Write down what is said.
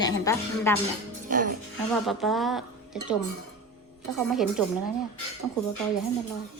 เนี่ยเห็นปะมันดำเนี่ย ใช่ แล้วว่าป๊าป๊าจะจม ถ้าเขามาเห็นจมแล้วนะเนี่ย ต้องขุดเบาๆอย่าให้มันลอย